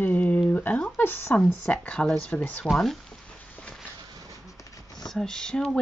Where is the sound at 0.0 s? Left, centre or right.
Left.